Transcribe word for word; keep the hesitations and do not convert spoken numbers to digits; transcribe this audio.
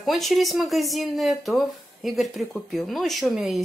Кончились магазинные, то Игорь прикупил. Ну, еще у меня есть.